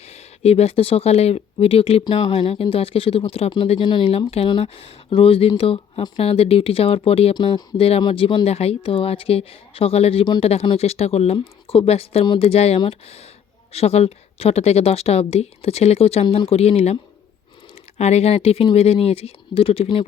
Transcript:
এই ব্যস্ত সকালে ভিডিও ক্লিপ নেওয়া হয় না, কিন্তু আজকে শুধুমাত্র আপনাদের জন্য নিলাম, কেননা রোজ দিন তো আপনাদের ডিউটি যাওয়ার পরই আপনাদের আমার জীবন দেখাই। তো আজকে সকালের জীবনটা দেখানোর চেষ্টা করলাম। খুব ব্যস্ততার মধ্যে যাই আমার সকাল 6টা থেকে 10টা অবধি। তো ছেলেকেও চান ধান করিয়ে নিলাম। আর এখানে টিফিন বেঁধে নিয়েছি, দুটো টিফিনে।